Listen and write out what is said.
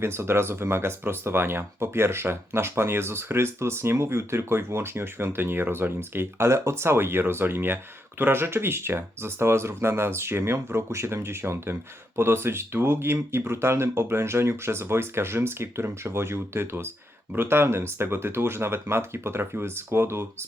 Więc od razu wymaga sprostowania. Po pierwsze, nasz Pan Jezus Chrystus nie mówił tylko i wyłącznie o świątyni jerozolimskiej, ale o całej Jerozolimie, która rzeczywiście została zrównana z ziemią w roku 70, po dosyć długim i brutalnym oblężeniu przez wojska rzymskie, którym przewodził Tytus. Brutalnym z tego tytułu, że nawet matki potrafiły z głodu.